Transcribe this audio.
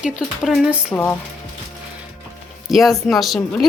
Тут принесла. Я з нашим.